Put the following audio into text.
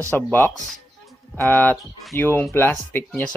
Sa box at yung plastic niya sa